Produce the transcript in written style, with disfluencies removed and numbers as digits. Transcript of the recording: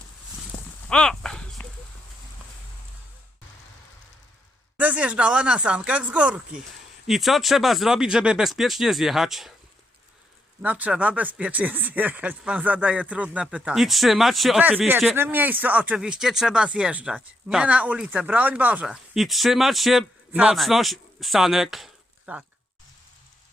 O! Będę zjeżdżała na sankach z górki. I co trzeba zrobić, żeby bezpiecznie zjechać? No trzeba bezpiecznie zjechać. Pan zadaje trudne pytania. I trzymać się W oczywiście. bezpiecznym miejscu oczywiście trzeba zjeżdżać. Nie Tak. na ulicę, broń Boże. I trzymać się Sanek. mocno sanek. Tak.